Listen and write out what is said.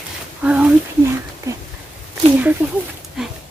Ôi ôi cả nhà kìa. Cả nhà. Đây.